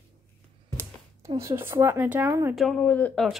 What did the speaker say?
Let's just flatten it down. I don't know where the... Oh, it's